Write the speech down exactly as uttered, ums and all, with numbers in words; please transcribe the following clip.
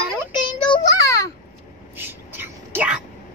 Kayong duwa.